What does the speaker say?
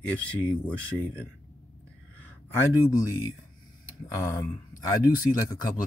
if she were shaven. I do believe, I do see like a couple of